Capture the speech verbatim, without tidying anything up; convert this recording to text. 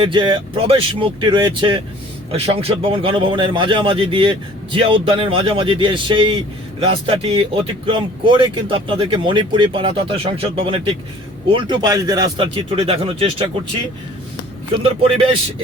যে প্রবেশ মুখটি রয়েছে সংসদ ভবন গণভবনের মাঝামাঝি দিয়ে, জিয়া উদ্যানের মাঝামাঝি দিয়ে, সেই রাস্তাটি অতিক্রম করে কিন্তু আপনাদেরকে মণিপুরি পাড়া তথা সংসদ ভবনের ঠিক উল্টো পাশ দিয়ে রাস্তার চিত্রটি দেখানোর চেষ্টা করছি। সুন্দর পরিবেশ।